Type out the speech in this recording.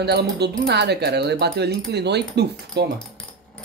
Ela mudou do nada, cara. Ela bateu ali, inclinou e tuf, toma.